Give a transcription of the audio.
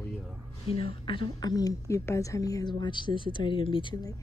You know, I mean, by the time you guys watch this, it's already gonna be too late.